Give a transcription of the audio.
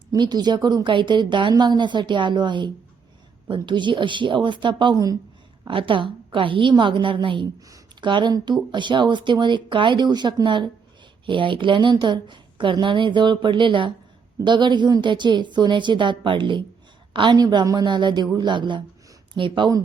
मी तुझ्याकडून काहीतरी दान मागण्यासाठी आलो आहे, पण तुझी अशी अवस्था पाहून आता काहीही मागणार नाही, कारण तू अशा अवस्थेमध्ये काय देऊ शकणार? हे ऐकल्यानंतर कर्णाने जवळ पडलेला दगड घेऊन त्याचे सोन्याचे दात पाडले आणि ब्राह्मणाला देऊ लागला. हे पाहून.